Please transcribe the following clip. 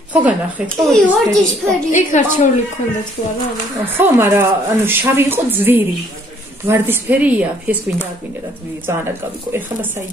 ხო განახეთ, ხო? კი, ვარდისფერი. იქ არჩეული გქონდა თუ არა, არა? ხო, მაგრამ ანუ შავი იყო ძვირი. ვარდისფერი იაფი, ეს გვინდა არ გვინდა და ძალიან არ გავიგო. ეხლა.